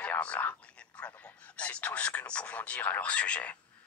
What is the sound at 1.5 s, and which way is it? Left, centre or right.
Speech, centre.